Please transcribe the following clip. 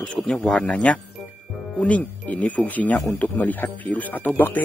Mikroskopnya warnanya kuning. Ini fungsinya untuk melihat virus atau bakteri.